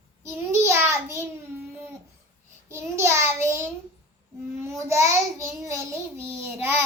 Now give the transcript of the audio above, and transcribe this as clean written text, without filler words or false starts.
இந்தியாவின் முதல் விண்வெளி வீரர்.